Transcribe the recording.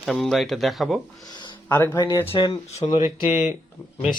আমরা এটা দেখাবো। আরেক ভাই নিয়েছেন সুন্দর একটি।